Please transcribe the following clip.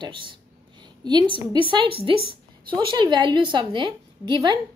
Besides this, social values of the given.